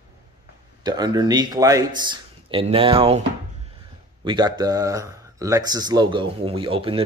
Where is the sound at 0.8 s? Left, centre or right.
Centre.